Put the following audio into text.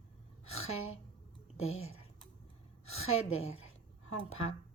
Cheder, cheder ห้องพัก